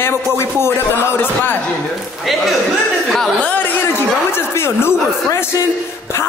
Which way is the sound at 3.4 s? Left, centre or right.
Left.